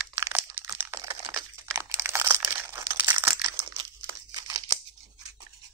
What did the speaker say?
(no speech)